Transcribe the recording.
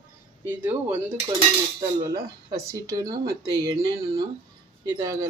ಇದು ಒಂದಕ್ಕೊಂದು ಮೆತ್ತಲ್ವಲ್ಲ, ಹಸಿಟ್ಟೂ ಮತ್ತು ಎಣ್ಣೆನೂ ಇದಾಗಲ್ಲ.